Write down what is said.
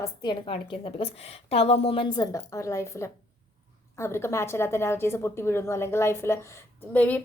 അവസ്ഥയാണ് കാണിക്കുന്നത്. Because tower moments ഉണ്ട് അവരുടെ ലൈഫിൽ. അവർക്ക് മാച്ച് അല്ലാത്ത എനർജീസ് പൊട്ടി വീഴുന്നു, അല്ലെങ്കിൽ ലൈഫിൽ മേ ബി.